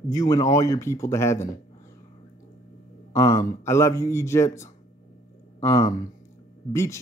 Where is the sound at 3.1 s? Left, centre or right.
Centre.